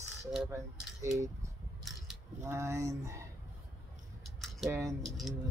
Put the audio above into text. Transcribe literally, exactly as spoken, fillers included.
seven, eight, nine, ten,